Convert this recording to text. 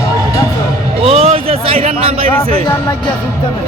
ওই যে চাইরার নাম বাইরেছে।